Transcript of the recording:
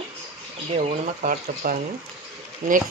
அப்படியே ஒவ்வொன்றுமா காட்டுற பாருங்க. நெக்ஸ்ட்.